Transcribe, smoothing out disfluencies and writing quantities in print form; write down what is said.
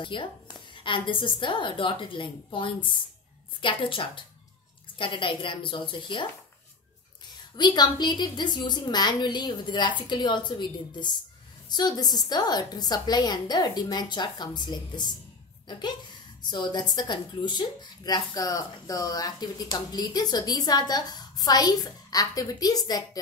Here, and this is the dotted line points, scatter chart, scatter diagram is also here. We completed this using manually, with graphically also we did this. So this is the supply and the demand chart comes like this. Okay, so that's the conclusion. Graph, the activity completed. So these are the 5 activities that